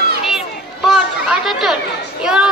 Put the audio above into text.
Bir borç Atatürk.